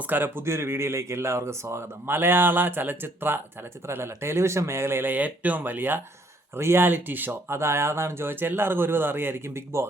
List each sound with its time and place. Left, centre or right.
0.1 s speech: right